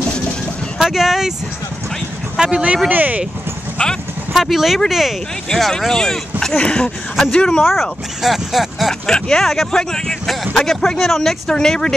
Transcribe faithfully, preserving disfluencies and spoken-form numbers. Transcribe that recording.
Hi guys. Happy Labor Day. Huh? Happy Labor Day. Thank you. Yeah, really. You. I'm due tomorrow. Yeah, I got pregnant. I got pregnant on next door neighbor day.